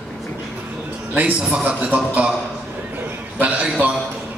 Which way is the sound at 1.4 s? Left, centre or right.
Right.